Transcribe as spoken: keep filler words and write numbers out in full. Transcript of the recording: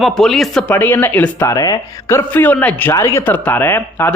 Police ಪಡೆಯನ್ನ ಇಳಿಸ್ತಾರೆ, ಕರ್ಫ್ಯೂವನ್ನ ಜಾರಿಗೆ ತರ್ತಾರೆ. ಆದರೆ.